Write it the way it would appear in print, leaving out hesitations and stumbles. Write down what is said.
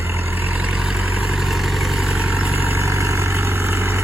(no speech)